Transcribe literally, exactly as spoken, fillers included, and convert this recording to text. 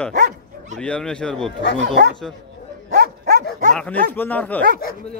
Bir yarim yashar bo'libdi, hurmatli obunachilar. Narxi nechi pul narxi?